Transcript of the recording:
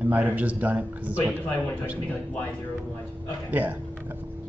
I might have just done it because it's But if I wanted to, I could make like Y0 and Y2. Okay. Yeah, definitely.